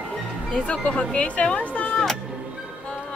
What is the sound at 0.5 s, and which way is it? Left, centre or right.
A woman's voice, left.